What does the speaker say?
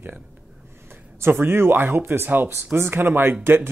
Again. So for you, I hope this helps. This is kind of my get